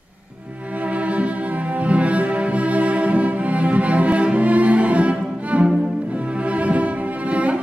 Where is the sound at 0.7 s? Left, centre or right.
Right.